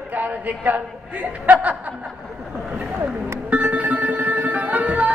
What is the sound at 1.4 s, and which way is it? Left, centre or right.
Speech, right.